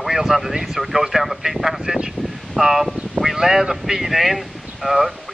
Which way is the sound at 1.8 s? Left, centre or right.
Centre.